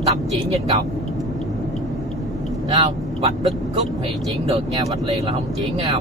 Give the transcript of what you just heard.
Tập chuyển trên cầu. Thấy không? Vạch đứt khúc thì chuyển được nha, vạch liền là không chuyển nha.